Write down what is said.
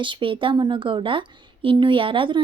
ಶ್ವೇತಾ ಮನುಗೌಡ. ಇನ್ನು ಯಾರಾದರೂ.